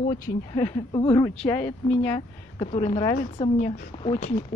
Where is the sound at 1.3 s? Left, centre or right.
Centre.